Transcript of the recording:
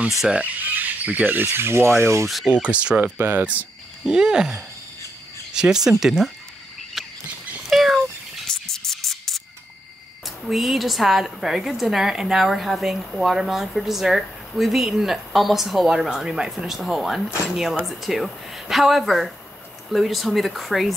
Sunset, we get this wild orchestra of birds. Yeah. She have some dinner? We just had a very good dinner and now we're having watermelon for dessert. We've eaten almost a whole watermelon. We might finish the whole one, and Nia loves it too. However, Louis just told me the craziest